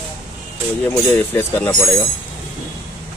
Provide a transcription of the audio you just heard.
तो ये मुझे रिप्लेस करना पड़ेगा।